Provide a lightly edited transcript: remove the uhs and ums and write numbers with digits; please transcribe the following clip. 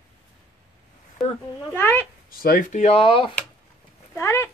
Got it. Safety off. Got it.